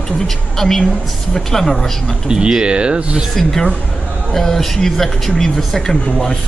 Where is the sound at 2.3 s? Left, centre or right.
Centre.